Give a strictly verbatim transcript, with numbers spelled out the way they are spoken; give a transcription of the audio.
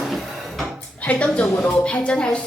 활동적으로 발전할 수.